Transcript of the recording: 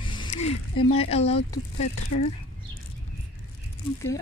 Am I allowed to pet her? Okay.